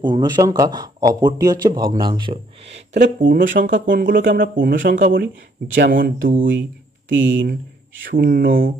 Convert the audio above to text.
পূর্ণ সংখ্যা, অপরটি হচ্ছে ভগ্নাংশ। তাহলে পূর্ণ সংখ্যা কোনগুলোকে আমরা পূর্ণ সংখ্যা বলি? যেমন 2, 3, 0।